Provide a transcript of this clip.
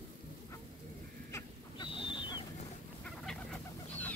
(no speech)